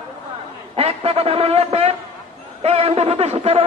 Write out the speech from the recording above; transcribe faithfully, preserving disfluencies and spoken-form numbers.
একটা কথা মনে রাখবেন, এই এমপিভুক্ত শিক্ষা।